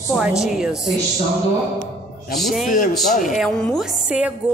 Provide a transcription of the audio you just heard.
Pode isso. Testando. É morcego, tá? Gente, é um morcego.